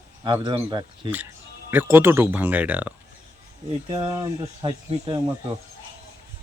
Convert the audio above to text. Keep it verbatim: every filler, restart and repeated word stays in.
আবেদন রাখছি। এটা কতটুক ভাঙ্গা এটা? এটা আমরা ষাট মিটার মতো।